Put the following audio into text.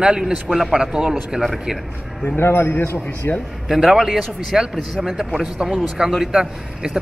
Y una escuela para todos los que la requieran. ¿Tendrá validez oficial? Tendrá validez oficial, precisamente por eso estamos buscando ahorita este